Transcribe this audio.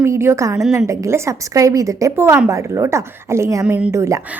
Video കാണുന്നുണ്ടെങ്കിൽ subscribe ചെയ്തിട്ടേ പോകാൻ പാടുള്ളൂ കേട്ടോ, അല്ലെങ്കിൽ ഞാൻ മിണ്ടൂല.